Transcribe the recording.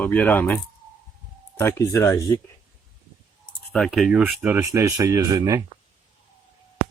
Pobieramy taki zrazik z takiej już doroślejszej jeżyny.